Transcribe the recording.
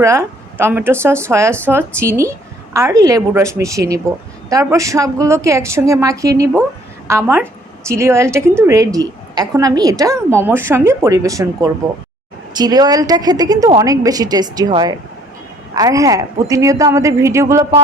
Tomato sauce, soya sauce, চিনি আর লেবুর রস মিশিয়ে নিব। তারপর সবগুলোকে একসঙ্গে মাখিয়ে নিব। আমার চিলি অয়েলটা কিন্তু রেডি। এখন আমি এটা মোমোর সঙ্গে পরিবেশন করব। চিলি অয়েলটা খেতে কিন্তু অনেক বেশি টেস্টি হয়। আর হ্যাঁ, প্রতিনিয়ত আমাদের ভিডিওগুলো পাওয়ার